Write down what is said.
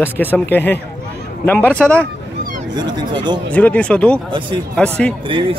10 किस्म के हैं। नंबर सदा 0302 0302 80 80।